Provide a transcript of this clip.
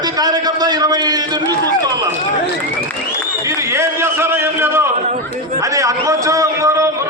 కార్యకర్త 25 చూసుకోవాలి. మీరు ఏం చేస్తారో ఏం లేదో అది అనుకోవచ్చు ఇంకోరో.